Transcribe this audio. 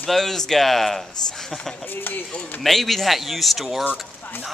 Those guys. Maybe that used to work. Not